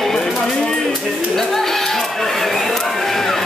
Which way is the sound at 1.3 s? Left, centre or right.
Centre.